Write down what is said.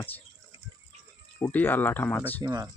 পুঁটি আর লাঠা মাছ। কি মাছ?